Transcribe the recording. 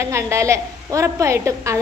കണ്ടാൽ ഉറപ്പായിട്ടും.